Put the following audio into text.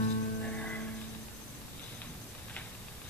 There.